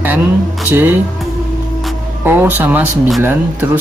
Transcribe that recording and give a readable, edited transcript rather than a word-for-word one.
N, J, O sama 9, terus.